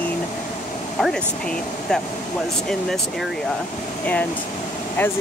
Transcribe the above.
Artist paint that was in this area, and as